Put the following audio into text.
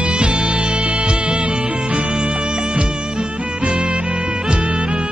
(no speech)